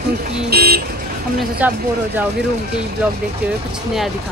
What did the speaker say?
क्योंकि हमने सोचा आप बोर हो जाओगे रूम के ही ब्लॉग देखते हुए, कुछ नया दिखा।